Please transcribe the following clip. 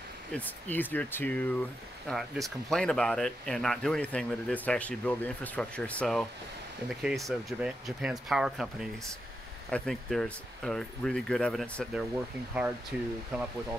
It's easier to just complain about it and not do anything than it is to actually build the infrastructure. So in the case of Japan's power companies, I think there's really good evidence that they're working hard to come up with